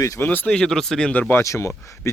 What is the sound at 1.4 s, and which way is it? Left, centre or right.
Speech, left.